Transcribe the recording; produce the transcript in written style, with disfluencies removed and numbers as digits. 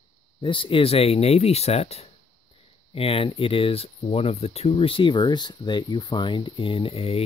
This is a Navy set, and it is one of the two receivers that you find in a